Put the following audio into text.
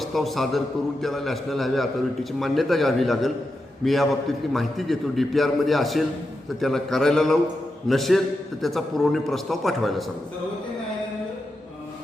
प्रस्ताव सादर करून त्याला नॅशनल हायवे अथॉरिटीची मान्यता घ्यावी लागेल. मी या बाबतीतली माहिती घेतो. DPRमध्ये असेल तर त्यांना करायला लावू, नसेल तर त्याचा पुरवणी प्रस्ताव पाठवायला सांगू. सर्वोच्च न्यायालयाने.